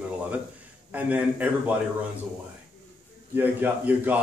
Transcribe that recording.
Middle of it, and then everybody runs away. You got.